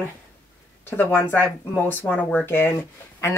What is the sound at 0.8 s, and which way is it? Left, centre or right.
Speech, left.